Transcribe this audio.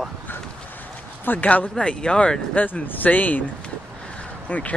Oh my god, look at that yard. That's insane. Holy crap.